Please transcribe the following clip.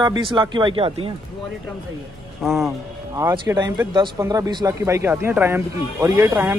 20 लाख की बाइकें आती हैं। वो वाली ट्रम सही है। हाँ, आज के टाइम पे 10, 15, 20 लाख की बाइकें आती हैं ट्रायम्फ की। और ये ट्रायम्फ।